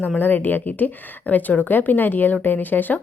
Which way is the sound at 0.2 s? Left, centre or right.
Left.